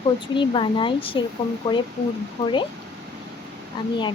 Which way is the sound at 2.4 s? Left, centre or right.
Centre.